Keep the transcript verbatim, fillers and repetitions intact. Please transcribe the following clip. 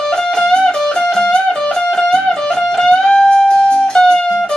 (no speech)